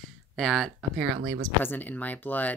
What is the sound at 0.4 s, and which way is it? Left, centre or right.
Speech, centre.